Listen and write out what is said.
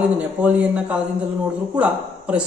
ನೆಪೋಲಿಯನ್ನ ಕಾಲದಿಂದಲೂ ನೋಡಿದ್ರು ಕೂಡ.